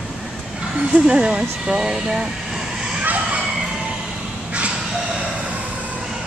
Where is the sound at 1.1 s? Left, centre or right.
Centre.